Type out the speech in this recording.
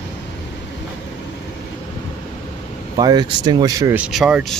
Fire extinguisher is charged,